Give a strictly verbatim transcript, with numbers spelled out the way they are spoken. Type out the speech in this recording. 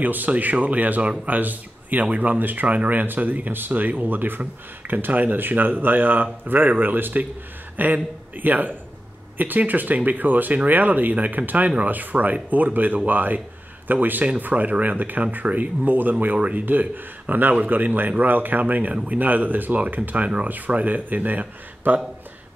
You'll see shortly as I as you know we run this train around so that you can see all the different containers. You know, they are very realistic, and you know, it's interesting because in reality, you know, containerised freight ought to be the way that we send freight around the country more than we already do. I know we've got inland rail coming, and we know that there's a lot of containerised freight out there now, but